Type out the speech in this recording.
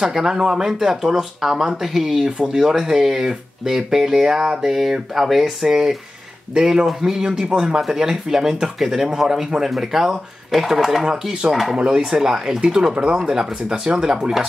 Al canal nuevamente a todos los amantes y fundidores de PLA, de ABS, de los mil y un tipos de materiales y filamentos que tenemos ahora mismo en el mercado. Esto que tenemos aquí son, como lo dice el título, perdón, de la presentación, de la publicación.